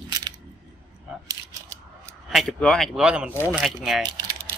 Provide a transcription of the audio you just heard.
20 gói, 20 gói thì mình cũng uống được 20 ngày.